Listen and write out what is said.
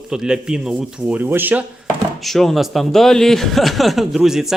Тобто для піноутворювача. Що у нас там далі? Друзі, це